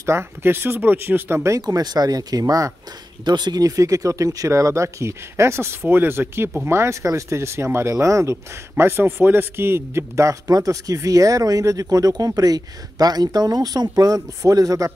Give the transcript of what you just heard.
Tá? Porque se os brotinhos também começarem a queimar, então significa que eu tenho que tirar ela daqui. Essas folhas aqui, por mais que ela esteja assim amarelando, mas são folhas das plantas que vieram ainda de quando eu comprei, tá? Então não são folhas adaptadas.